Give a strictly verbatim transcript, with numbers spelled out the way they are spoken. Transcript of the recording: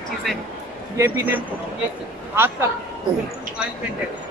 चीज़ें। ये भी ने ये हाथ का बिल्कुल ऑयल पेंट है।